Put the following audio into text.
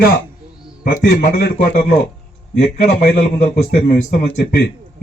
ప్రతి మండల హెడ్ క్వార్టర్లో ఎక్కడ మహిళల ముందరకు వస్తే మేము ఇస్తామని చెప్పి.